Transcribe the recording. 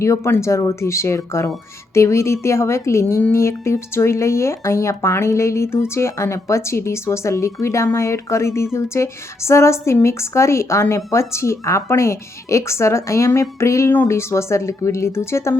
Video પણ જરૂરથી share કરો. તેવી રીતે હવે ક્લિનિંગની એક ટિપ્સ જોઈ લઈએ. અહીંયા પાણી લઈ લીધું છે અને પછી ડિશવોશર લિક્વિડ આમાં એડ કરી દીધું છે. સરસથી મિક્સ કરી અને પછી આપણે એક સરસ, અહીંયા મેં પ્રિલનું ડિશવોશર લિક્વિડ લીધું છે. તમે